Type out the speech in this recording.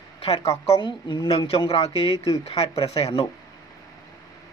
ខេត្តកោះកុង និងចុងក្រោយគេគឺខេត្តព្រះសីហនុ។